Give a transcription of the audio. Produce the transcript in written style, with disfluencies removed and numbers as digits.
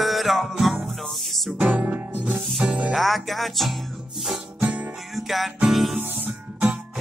All alone on this road, but I got you, you got me.